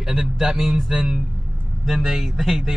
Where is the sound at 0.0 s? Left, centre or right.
Centre.